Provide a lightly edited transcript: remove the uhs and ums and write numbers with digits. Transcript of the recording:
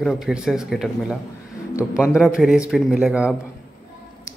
फिर से स्केटर मिला, तो 15 फ्री स्पिन मिलेगा अब।